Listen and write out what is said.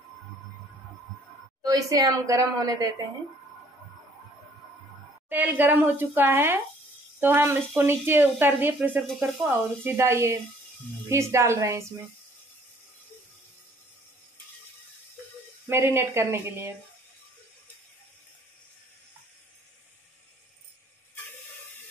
तो इसे हम गरम होने देते हैं। तेल गरम हो चुका है तो हम इसको नीचे उतार दिए प्रेशर कुकर को और सीधा ये फिश डाल रहे हैं इसमें मैरिनेट करने के लिए।